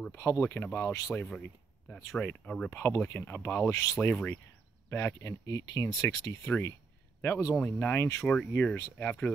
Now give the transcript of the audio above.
Republican abolished slavery. That's right, a Republican abolished slavery back in 1863. That was only 9 short years after